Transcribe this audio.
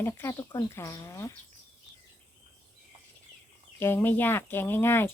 นะคะทุกคนค่ะ แกงไม่ยากแกงง่ายๆ